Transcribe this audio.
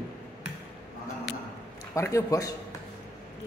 Parkir, Bos.